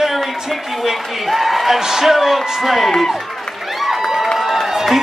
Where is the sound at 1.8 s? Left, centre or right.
Centre.